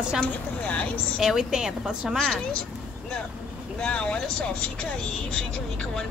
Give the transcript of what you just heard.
Chama? R$ 80? É 80, posso chamar? Gente, não, não, olha só, fica aí que o ônibus.